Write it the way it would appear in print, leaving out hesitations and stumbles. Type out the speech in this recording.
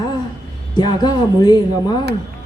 त्यागामुळे Rama.